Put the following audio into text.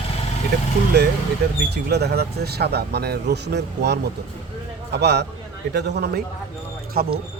এটা খুললে এটার বিচিগুলো দেখা যাচ্ছে সাদা, মানে রসুনের কোয়ার মতো। আবার এটা যখন আমি খাবো।